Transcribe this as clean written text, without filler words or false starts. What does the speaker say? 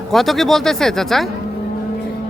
কত কি বলতেছে চাচা?